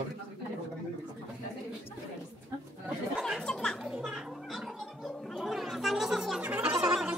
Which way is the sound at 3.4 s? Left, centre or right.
Centre.